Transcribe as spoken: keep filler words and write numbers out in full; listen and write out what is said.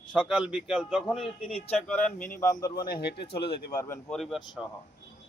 সকাল বিকাল যখনই তিনি ইচ্ছা করেন মিনি বান্দরবনে হেঁটে চলে যেতে পারবেন পরিবার সহ।